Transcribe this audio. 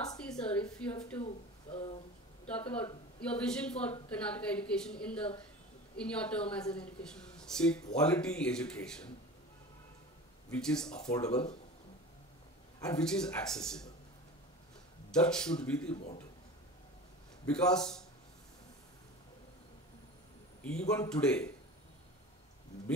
Lastly, sir, if you have to talk about your vision for Karnataka education in your term as an education minister. See, quality education which is affordable and which is accessible. That should be the motto. Because even today,